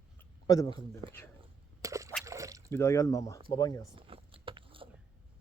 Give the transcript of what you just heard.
Hadi bakalım bebek. Bir daha gelme ama. Baban gelsin.